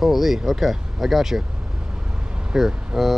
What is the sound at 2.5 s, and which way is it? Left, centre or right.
Speech, centre.